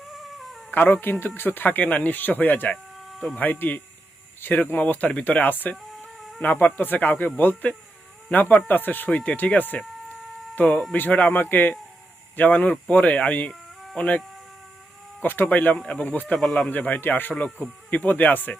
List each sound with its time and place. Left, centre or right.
0.0 s cat: centre
0.7 s speech: left
3.0 s a sound: centre
3.3 s speech: left
6.1 s chicken: centre
6.4 s speech: left
15.2 s speech: left; by 16.6 s centre
16.6 s speech: left